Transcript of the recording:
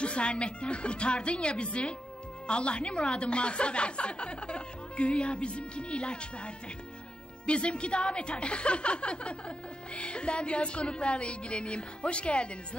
Şu Sermet'ten kurtardın ya bizi. Allah ne muradın varsa versin. Güya bizimkine ilaç verdi. Bizimki daha beter. Ben biraz konuklarla ilgileneyim. Hoş geldiniz.